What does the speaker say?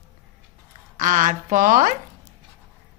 R for